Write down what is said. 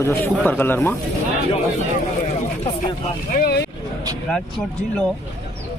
જો સુપર કલરમાં. રાજકોટ જિલ્લો.